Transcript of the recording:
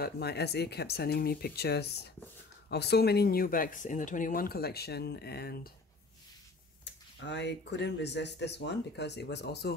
But my SA kept sending me pictures of so many new bags in the 21 collection, and I couldn't resist this one because it was also